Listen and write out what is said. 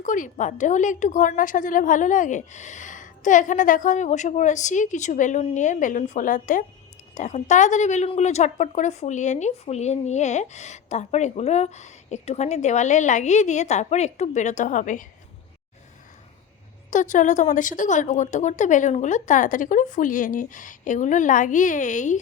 করি, বার্থডে হলে একটু ঘর না সাজালে ভালো লাগে। তো এখানে দেখো আমি বসে পড়েছি কিছু বেলুন নিয়ে বেলুন ফোলাতে। তো এখন তাড়াতাড়ি বেলুনগুলো ঝটপট করে ফুলিয়ে নিই, ফুলিয়ে নিয়ে তারপর এগুলো একটুখানি দেওয়ালে লাগিয়ে দিয়ে তারপর একটু বেরোতে হবে। তো চলো তোমাদের সাথে গল্প করতে করতে বেলুনগুলো তাড়াতাড়ি করে ফুলিয়ে নিই। এগুলো লাগিয়ে এই।